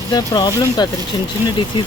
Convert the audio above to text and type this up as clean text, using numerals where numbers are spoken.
Problem కాదు, చిన్న చిన్న డిసీజ్.